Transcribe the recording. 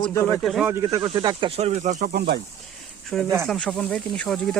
উজ্জ্বল ভাইকে সহযোগিতা করছে ডাক্তার শরীফুল ইসলাম স্বপন ভাই। শরীফুল ইসলাম স্বপন ভাই তিনি সহযোগিতা।